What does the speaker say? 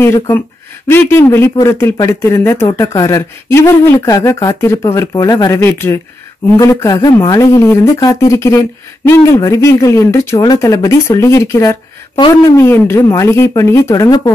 இருக்கும். வீட்டின் வெளிப்புறத்தில் படுத்திருந்த தோட்டக்காரர் இவர்களுக்காக காத்திருப்பவர் போல வரவேற்று, உங்களுக்காக மாலையில் இருந்து காத்திருக்கிறேன், நீங்கள் வருவீர்கள் என்று சோழ தளபதி சொல்லியிருக்கிறார். பௌர்ணமி என்று மாளிகை பணியை தொடங்க.